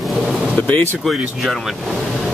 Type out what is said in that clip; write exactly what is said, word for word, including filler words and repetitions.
The basic, ladies and gentlemen.